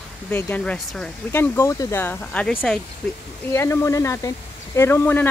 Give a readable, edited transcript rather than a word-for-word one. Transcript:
Vegan restaurant. We can go to the other side. I-ano muna natin. I-roam muna.